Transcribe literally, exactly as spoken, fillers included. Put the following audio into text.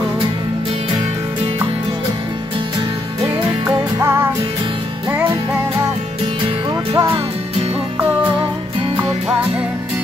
Igqirha lendlela kuthiwa nguQongqothwane.